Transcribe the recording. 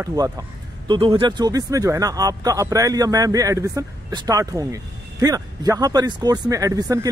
हुआ था। तो 2024 में जो है ना आपका अप्रैल या मई में एडमिशन स्टार्ट होंगे, ठीक है ना। यहाँ पर इस कोर्स में एडमिशन के